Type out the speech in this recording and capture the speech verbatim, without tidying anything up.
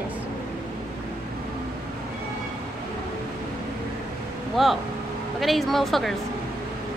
Whoa, look at these motherfuckers.